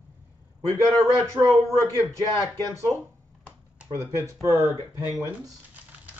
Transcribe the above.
We've got a retro rookie of Jack Guentzel for the Pittsburgh Penguins.